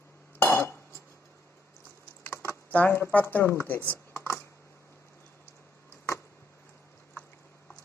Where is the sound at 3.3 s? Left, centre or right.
Left.